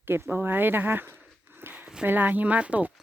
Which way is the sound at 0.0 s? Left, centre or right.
Right.